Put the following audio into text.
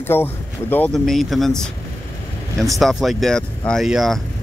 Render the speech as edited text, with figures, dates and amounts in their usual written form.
With all the maintenance and stuff like that, I